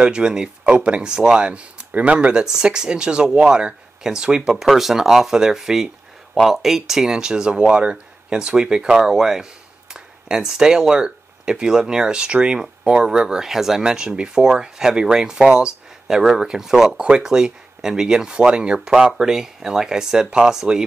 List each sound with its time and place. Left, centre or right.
0.0 s speech: centre